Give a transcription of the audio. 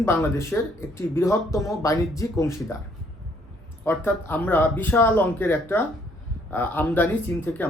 বাংলাদেশের একটি বৃহত্তম বাণিজ্যিক অংশীদার, অর্থাৎ আমরা বিশাল অঙ্কের একটা আমদানি চীন থেকে।